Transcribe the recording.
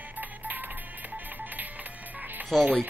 Holy